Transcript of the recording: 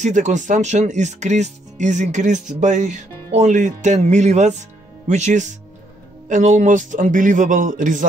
See, the consumption is increased by only 10 milliwatts, which is an almost unbelievable result.